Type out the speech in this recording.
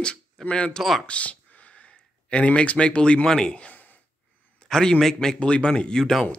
That man talks. And he makes make-believe money. How do you make make-believe money? You don't.